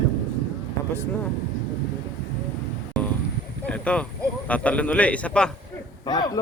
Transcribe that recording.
Tapos na. Oh, eto, tatalon uli, isa pa. Pangatlo.